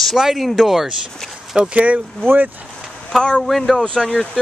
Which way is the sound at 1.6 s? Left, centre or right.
Right.